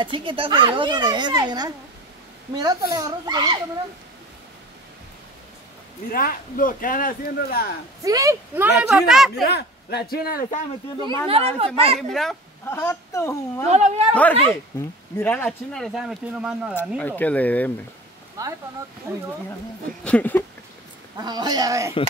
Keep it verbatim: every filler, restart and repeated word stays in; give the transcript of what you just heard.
La chica está celosa de ese, mira. Mira, te le agarró su huevito, mira. Mira lo que están haciendo la... Sí, no la le enfocaste. China, mira, la china le estaba metiendo mano sí, no a ese maje, mira. Ah, tu madre. ¿No lo vieron? Jorge, ¿Mm? Mira, la china le estaba metiendo mano a Danilo. Hay que le den. Maje, pero no tuyo. Ah, vaya, ve.